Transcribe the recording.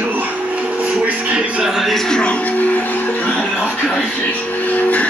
Before he escapes out of this prong. Enough crayfish.